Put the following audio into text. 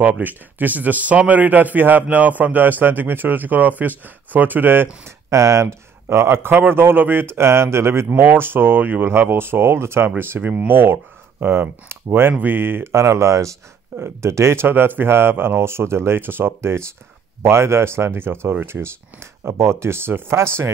Published. This is the summary that we have now from the Icelandic Meteorological Office for today, and I covered all of it and a little bit more, so you will have also all the time receiving more when we analyze the data that we have and also the latest updates by the Icelandic authorities about this fascinating.